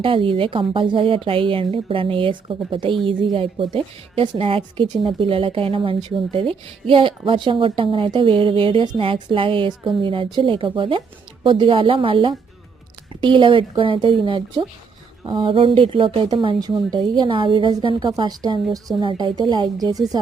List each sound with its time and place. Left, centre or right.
0.0 s a woman's voice: centre